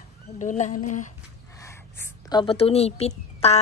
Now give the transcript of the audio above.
ดูนะนี่ เอาประตูนี่ปิดตา